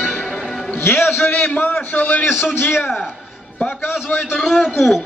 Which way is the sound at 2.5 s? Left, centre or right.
Left.